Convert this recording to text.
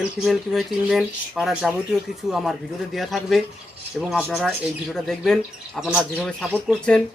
Female কীভাবে চিনবেন, পায়রার যাবতীয় কিছু আমার ভিডিওতে দেওয়া থাকবে এবং আপনারা এই ভিডিওটা দেখবেন। আপনারা যেভাবে সাপোর্ট করছেন।